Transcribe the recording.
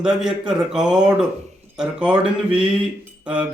ہوندا وی اک ریکارڈنگ وی۔